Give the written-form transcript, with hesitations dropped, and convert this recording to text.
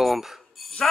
Gołąb.